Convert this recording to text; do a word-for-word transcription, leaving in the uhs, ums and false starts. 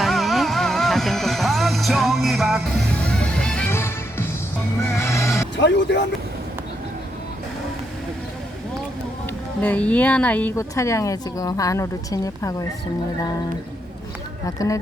다 된 것 같습니다. 자유대한민국. 네, 이하나 이구 차량이 지금 안으로 진입하고 있습니다. 박근혜.